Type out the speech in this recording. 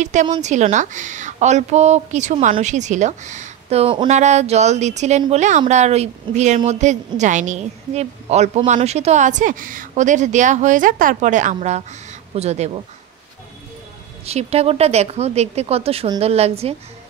তেমন ছিল না, অল্প কিছু মানুষই ছিল। তো ওনারা জল দিচ্ছিলেন বলে আমরা আর ওই ভিড়ের মধ্যে যাইনি, যে অল্প মানুষই তো আছে, ওদের দেয়া হয়ে যাক তারপরে আমরা পুজো দেব। শিব ঠাকুরটা দেখো, দেখতে কত সুন্দর লাগছে।